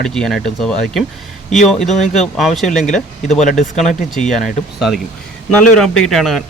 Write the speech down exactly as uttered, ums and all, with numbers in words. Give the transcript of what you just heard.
ചെയ്യാനായിട്ടും സാധിക്കും. ഈ ഇത് നിങ്ങൾക്ക് ആവശ്യമില്ലെങ്കിൽ ഇതുപോലെ ഡിസ്കണക്ട് ചെയ്യാനായിട്ടും സാധിക്കും. നല്ലൊരു അപ്ഡേറ്റ് ആണ്.